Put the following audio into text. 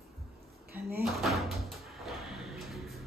Kani.